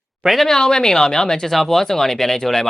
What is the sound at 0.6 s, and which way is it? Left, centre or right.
Speech, left.